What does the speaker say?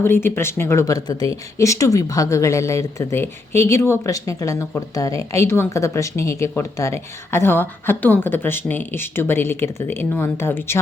ರೀತಿ ಪ್ರಶ್ನೆಗಳು ಬರ್ತದೆ, ಎಷ್ಟು ವಿಭಾಗಗಳೆಲ್ಲ ಇರ್ತದೆ, ಹೇಗಿರುವ ಪ್ರಶ್ನೆಗಳನ್ನು ಕೊಡ್ತಾರೆ, 5 ಅಂಕದ ಪ್ರಶ್ನೆ ಹೇಗೆ ಕೊಡ್ತಾರೆ ಅಥವಾ 10 ಅಂಕದ ಪ್ರಶ್ನೆ ಎಷ್ಟು ಬರೀಲಿಕ್ಕಿರ್ತದೆ ಎನ್ನುವಂತಹ ವಿಚಾರ.